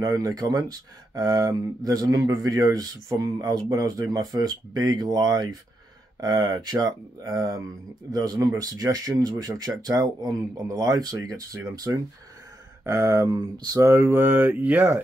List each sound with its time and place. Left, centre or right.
0.0 s speech: right
13.4 s speech: right
13.9 s mantra: right